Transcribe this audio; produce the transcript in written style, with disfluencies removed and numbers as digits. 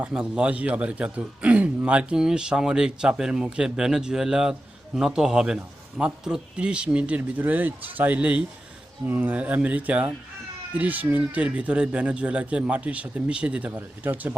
রহমতুল্লাহি আবরকাত। মার্কিন সামরিক চাপের মুখে ভেনেজুয়েলা নত হবে না। মাত্র 30 মিনিটের ভিতরে চাইলেই আমেরিকা 30 মিনিটের ভিতরে ভেনেজুয়েলাকে মাটির সাথে মিশিয়ে দিতে পারে। এটা হচ্ছে।